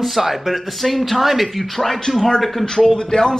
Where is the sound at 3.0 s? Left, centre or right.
Left.